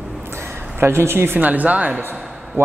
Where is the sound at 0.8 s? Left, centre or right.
Right.